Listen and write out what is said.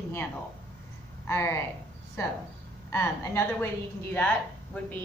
Handle. All right, so another way that you can do that would be